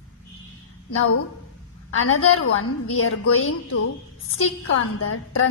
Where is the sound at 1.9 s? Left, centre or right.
Left.